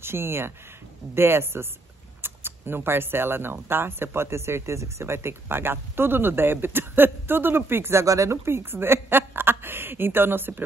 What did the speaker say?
Dessas, não parcela não, tá? Você pode ter certeza que você vai ter que pagar tudo no débito, tudo no Pix, agora é no Pix, né? Então não se preocupe.